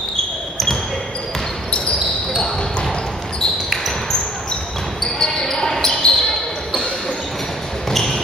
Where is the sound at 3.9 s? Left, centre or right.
Centre.